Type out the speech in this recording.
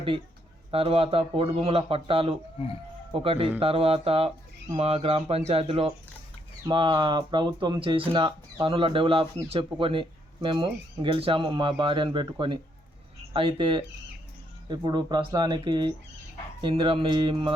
తర్వాత పోడు భూముల పట్టాలు ఒకటి, తర్వాత మా గ్రామ పంచాయతీలో మా ప్రభుత్వం చేసిన పనుల డెవలప్ చెప్పుకొని మేము గెలిచాము మా భార్యను పెట్టుకొని. అయితే ఇప్పుడు ప్రస్తుతానికి ఇందిరమ్మ.